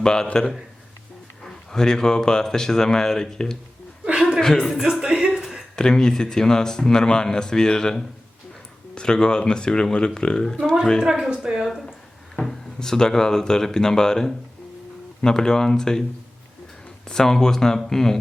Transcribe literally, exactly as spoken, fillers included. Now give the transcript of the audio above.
Butter. Горіхова паста ще з Америки. Три місяці стоїть. Три місяці у нас нормальна, свіжа. Срок годності вже може при. Ну, може, п'ять років стояти. Сюди кладу теж peanut butter. Наполеон цей. Сама вкусна, ну,